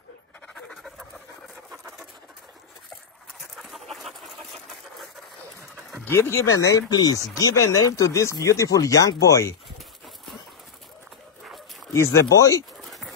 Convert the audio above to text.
Give him a name, please. Give a name to this beautiful young boy. Is the boy?